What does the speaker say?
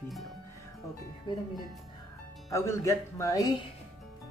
Video. Okay, wait a minute. I will get my